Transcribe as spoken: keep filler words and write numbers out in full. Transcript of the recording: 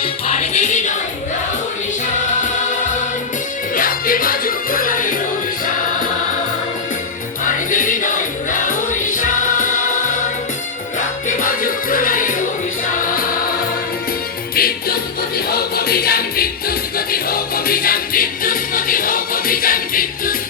আর দেরি নয়, উড়াও নিশান, রক্তে বাজুক প্রলয়ের নিশান। আর দেরি নয়, উড়াও নিশান, রক্তে বাজুক প্রলয়ের নিশান। বিদ্যুৎ গতি হোক অভিযান, বিদ্যুৎ গতি হোক অভিযান, বিদ্যুৎ গতি হোক অভিযান, বিদ্যুৎ।